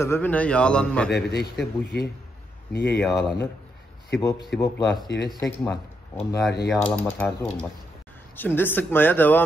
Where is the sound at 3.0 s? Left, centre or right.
Centre.